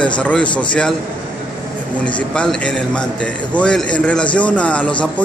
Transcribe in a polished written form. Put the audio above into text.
Desarrollo Social Municipal en El Mante. Joel, en relación a los apoyos